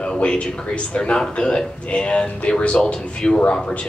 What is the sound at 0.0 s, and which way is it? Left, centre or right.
Speech, left.